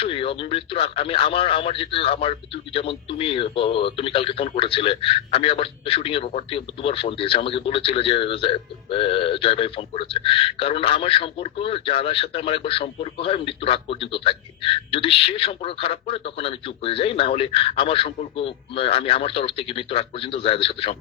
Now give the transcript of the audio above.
মৃত্যুর আমি আমার আমার যেটা আমার যেমন তুমি তুমি কালকে ফোন করেছিলে, আমি আবার শুটিং এর পর থেকে দুবার ফোন দিয়েছি, আমাকে বলেছিল যে জয় ভাই ফোন করেছে। কারণ আমার সম্পর্ক যার সাথে আমার একবার সম্পর্ক হয় মৃত্যুর আগ পর্যন্ত থাকে। যদি সে সম্পর্ক খারাপ করে তখন আমি চুপ হয়ে যাই, না হলে আমার সম্পর্ক আমি আমার তরফ থেকে মৃত্যুর আগ পর্যন্ত জায়েদের সাথে সম্পর্ক।